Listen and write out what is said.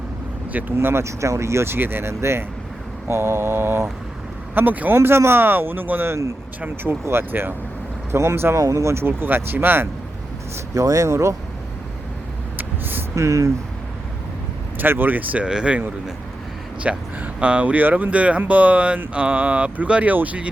이제 동남아 출장으로 이어지게 되는데 한번 경험 삼아 오는 거는 참 좋을 것 같아요. 경험 삼아 오는 건 좋을 것 같지만 여행으로 잘 모르겠어요. 여행으로는. 자, 우리 여러분들 한번 불가리아 오실 일.